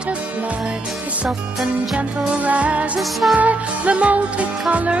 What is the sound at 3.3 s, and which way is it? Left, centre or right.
Music, right.